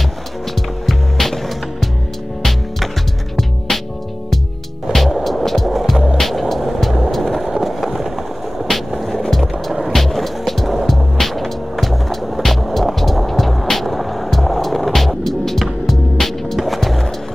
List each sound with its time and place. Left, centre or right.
0.8 s music: centre
3.3 s music: centre
4.9 s skateboard: centre
6.6 s music: centre
7.6 s a sound: centre
8.6 s music: centre
9.1 s music: centre
9.9 s music: centre
10.9 s skateboard: centre
15.9 s music: centre